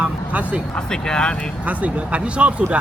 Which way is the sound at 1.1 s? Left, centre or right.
Centre.